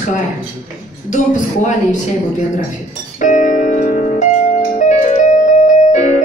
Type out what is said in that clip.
Дон Паскуале и вся его биография.